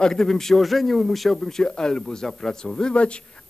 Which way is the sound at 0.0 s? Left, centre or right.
Centre.